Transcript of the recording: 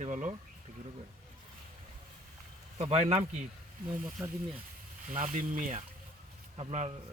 ভালো, একটু জোরে করেন। তো ভাইয়ের নাম কি? মোহাম্মদ নাদিম মিয়া। নাদিম মিয়া। আপনার